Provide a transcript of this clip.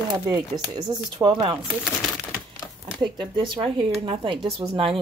How big this is. This is 12 ounces. I picked up this right here, and I think this was 99.